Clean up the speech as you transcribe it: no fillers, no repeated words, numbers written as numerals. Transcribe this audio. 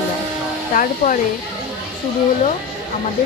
তারপরে শুরু হলো আমাদের।